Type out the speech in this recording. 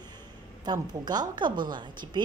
Там пугалка была, а теперь.